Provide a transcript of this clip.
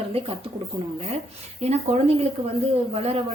இருந்தே கற்றுக் கொடுக்கணுங்க. ஏன்னா குழந்தைங்களுக்கு வந்து வளர.